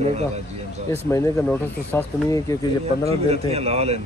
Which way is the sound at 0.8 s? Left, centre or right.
Centre.